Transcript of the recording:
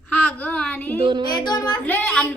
हा ग, आणि 2 2 वाजले. लय आणि.